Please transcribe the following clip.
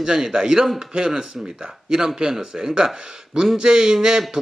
진전이다. 이런 표현을 씁니다. 이런 표현을 써요. 그러니까 문재인의